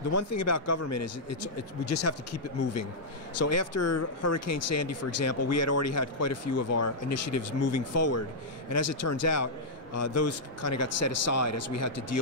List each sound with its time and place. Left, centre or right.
0.1 s speech: left